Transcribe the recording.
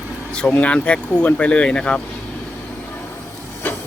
ชมงานแพ็คคู่กันไปเลยนะครับ